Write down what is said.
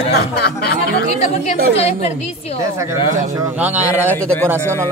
Un poquito porque es mucho desperdicio. No han agarrado esto de decoración, no.